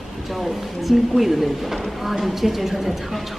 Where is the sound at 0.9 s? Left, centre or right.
Centre.